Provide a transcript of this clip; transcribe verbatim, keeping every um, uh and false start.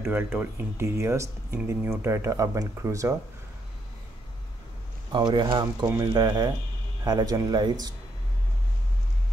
Dual tone interiors in the new Toyota Urban Cruiser. और यहाँ हमको मिल रहा है हैलोजन लाइट्स।